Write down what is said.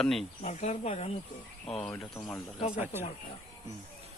নি? মালটার বাগান তো। ও, এটা তো মালটার গাছ। সব গাছ আচ্ছা। মালটা।